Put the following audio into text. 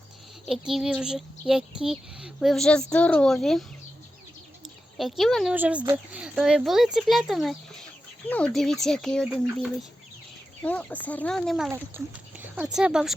Які ви вже здорові. Які вони вже здорові. Були цыплятами. Ну, дивіться, який один білий. Ну, все одно вони маленькі. Оце бабушка.